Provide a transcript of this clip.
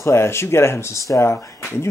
Class, you gotta have some style, and you